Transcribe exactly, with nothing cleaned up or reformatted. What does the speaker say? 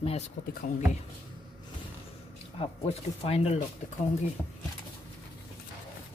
मैं इसको दिखाऊंगी आपको, इसकी फाइनल लुक दिखाऊंगी।